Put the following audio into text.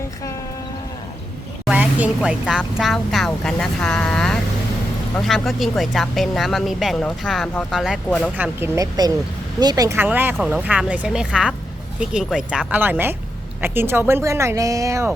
ค่ะ แวะกินก๋วยจั๊บเจ้าเก่ากันนะคะ น้องทามก็กินก๋วยจั๊บเป็นนะมามีแบ่งน้องทามเพราะตอนแรกกลัวน้องทามกินไม่เป็น นี่เป็นครั้งแรกของน้องทามเลยใช่ไหมครับ ที่กินก๋วยจั๊บอร่อยไหมอ่ะกินโชว์เพื่อนๆหน่อยแล้ว